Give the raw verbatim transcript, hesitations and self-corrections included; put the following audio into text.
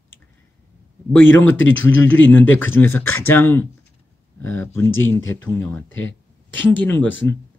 뭐 이런 것들이 줄줄줄 있는데 그중에서 가장 문재인 대통령한테 캥기는 것은